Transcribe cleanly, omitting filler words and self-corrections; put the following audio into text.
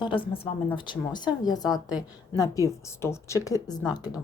Зараз ми з вами навчимося в'язати напівстовпчики з накидом.